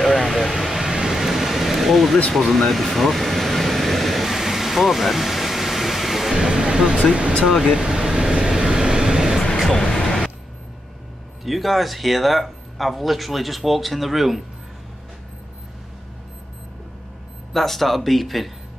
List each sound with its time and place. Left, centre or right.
0.0 s a sound: centre
2.3 s air conditioning: centre
6.4 s music: centre
7.4 s speech: centre
7.8 s vehicle: centre
9.7 s music: centre
11.4 s speech: centre
17.5 s speech: centre